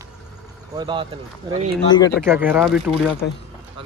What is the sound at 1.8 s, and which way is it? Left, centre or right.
Speech, centre.